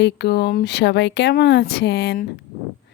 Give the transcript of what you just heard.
আলাইকুম, সবাই কেমন আছেন?